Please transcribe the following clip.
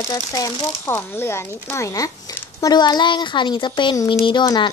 จะแซมพวกของเหลือนิดหน่อยนะ มาดูอันแรกนะคะนี่จะเป็นมินิโดนัท